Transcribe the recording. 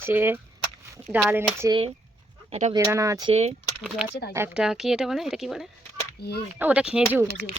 আছে, ডাল এনেছে, একটা বেদানা আছে, একটা কি এটা বলে, এটা কি বলে, ওটা খেজুর।